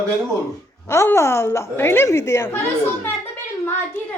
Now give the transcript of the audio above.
Benim olur. Allah Allah. Öyle mi diyor? Parası olmayan da benim nadire.